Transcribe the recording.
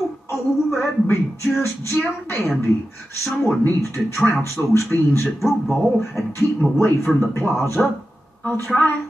Oh, that'd be just Jim Dandy. Someone needs to trounce those fiends at Fruitball and keep 'em away from the plaza. I'll try.